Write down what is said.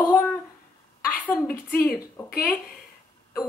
أحسن بكتير، okay.